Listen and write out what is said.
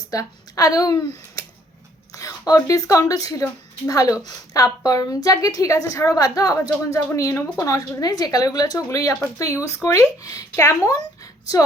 আদৌ ওর ডিসকাউন্টও ছিল ভালো। তারপর যাকে ঠিক আছে ছাড়ো, বাদ দাও, আবার যখন যাবো নিয়ে নেবো, কোনো অসুবিধা নেই। যে কালারগুলো আছে ওগুলোই আপাতত ইউজ করি। কেমন?